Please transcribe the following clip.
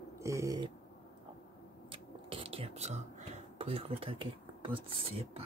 O que é que é, pessoal? Podem comentar o que é que pode ser, pá.